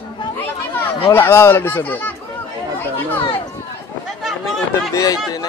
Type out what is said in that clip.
Moolac baa la dhisay. U dambeeyay.